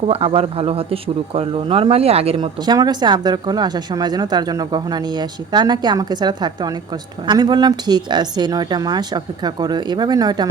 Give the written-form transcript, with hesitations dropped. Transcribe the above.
আবার ভালো হতে শুরু করলো, নর্মালি আগের মতো। সে আমার কাছে আবদার করলো আসার সময় যেন তার জন্য গহনা নিয়ে আসি, তার নাকি আমাকে ছাড়া থাকতে অনেক কষ্ট হয়। আমি বললাম ঠিক আছে, 9টা মাস অপেক্ষা করো। এভাবে 9টা